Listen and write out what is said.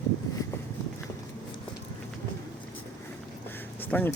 Стані.